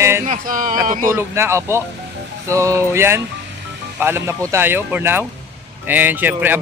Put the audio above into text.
Natutulog na, opo. So, yan. Paalam na po tayo for now. And syempre,